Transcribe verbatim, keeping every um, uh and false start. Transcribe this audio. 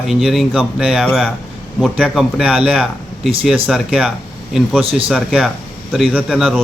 Engineering कंपन्या याव्या. मोठ्या कंपन्या आल्या, टी सी एससारख्या, इन्फोसिससारख्या, तर इथं त्यांना रोज.